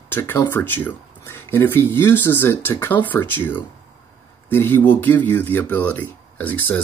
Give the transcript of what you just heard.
to comfort you. And if he uses it to comfort you, then he will give you the ability, as he says.